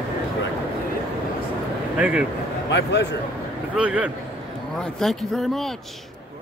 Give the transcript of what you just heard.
Correct. Thank you. My pleasure. It's really good. All right, thank you very much.